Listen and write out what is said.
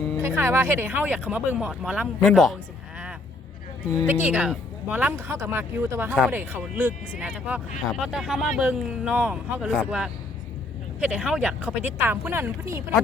คล้ายๆว่าเฮ็ดให้เฮาอยากเข้ามาเบิ่งหมอลำ แม่นบ่ เก่าๆจังซี่นะ แต่กี้ก็หมอลำเฮาก็มักอยู่แต่ว่าเฮาบ่ได้เข้าลึกจังซี่นะแต่พอ ครับ พอแต่เฮามาเบิ่งน้องเฮาก็รู้สึกว่าเฮ็ดให้เฮาอยากเข้าไปติดตามผู้นั้นผู้นี้ผู้นั้น